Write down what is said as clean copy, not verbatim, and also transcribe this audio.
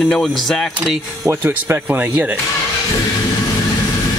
Know exactly what to expect when they get it.